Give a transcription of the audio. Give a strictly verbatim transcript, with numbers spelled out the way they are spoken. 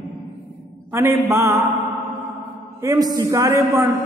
અને બા એમ શિકારે પણ.